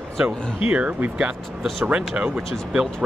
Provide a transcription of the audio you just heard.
So here we've got the Sorento, which is built